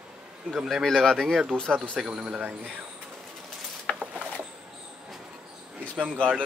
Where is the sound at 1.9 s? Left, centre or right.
Centre.